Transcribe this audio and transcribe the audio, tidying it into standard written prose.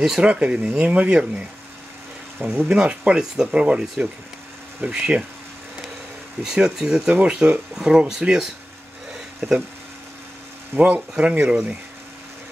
Здесь раковины неимоверные. Вон, глубина аж палец сюда провалится, елки. Вообще. И все из-за того, что хром слез. Это вал хромированный.